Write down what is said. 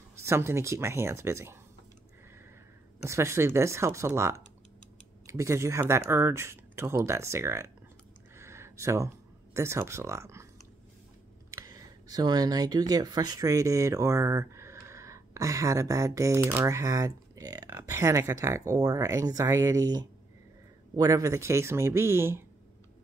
Something to keep my hands busy. Especially this helps a lot because you have that urge to hold that cigarette. So this helps a lot. So when I do get frustrated or I had a bad day or I had a panic attack or anxiety, whatever the case may be,